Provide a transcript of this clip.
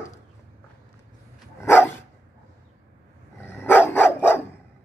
(no speech)